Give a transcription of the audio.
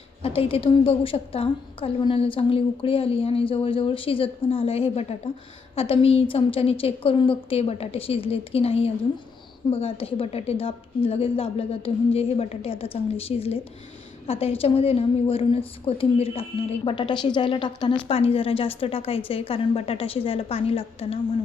आता इथे तुम्ही बघू शकता कालवणाला चांगली उकळी आली आणि जवळजवळ शिजत पण आला आहे हे बटाटा. आता मी चमच्याने चेक करून बघते बटाटे शिजलेत की नाही अजून. बघा आता हे बटाटे लगेच दाबला जातो, म्हणजे हे बटाटे आता चांगले शिजलेत. आता ह्याच्यामध्ये ना मी वरूनच कोथिंबीर टाकणार आहे. बटाटा शिजायला टाकतानाच पाणी जरा जास्त टाकायचं आहे, कारण बटाटा शिजायला पाणी लागतं ना म्हणून.